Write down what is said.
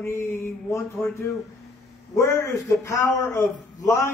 21, 22. Where is the power of lying?